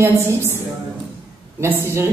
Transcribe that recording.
Un tips. Merci Jérémy.